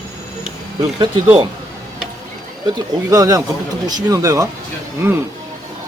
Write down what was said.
그리고 패티 고기가 그냥 듬뿍듬뿍 씹히는데, 이거?